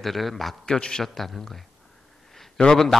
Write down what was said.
맡겨주셨다는 거예요. 여러분.